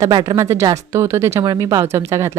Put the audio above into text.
तर बॅटर माझं जास्त होतं, त्याच्यामुळे मी पाव चमचा घातला.